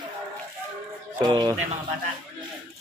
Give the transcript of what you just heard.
So, Mga bata.